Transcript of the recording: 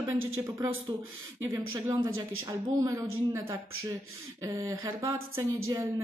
Będziecie po prostu, nie wiem, przeglądać jakieś albumy rodzinne, tak przy herbatce niedzielnej.